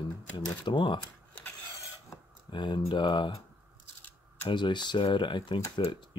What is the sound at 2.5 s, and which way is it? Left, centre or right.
Speech, left.